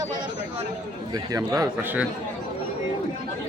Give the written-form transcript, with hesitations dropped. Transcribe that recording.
দেখি আমরা ওই পাশে।